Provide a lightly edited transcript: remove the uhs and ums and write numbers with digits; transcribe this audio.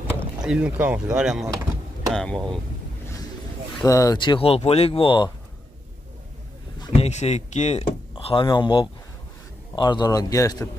Ilinib qolgan o'xshaydi, aryandan. Ha, bo'ldi. Так, чехол полик bor. Nexia 2 hamyonbop arzonroq kelishtirib.